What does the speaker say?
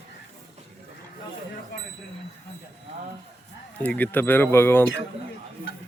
ఈ గిత్త పేరు భగవంత్.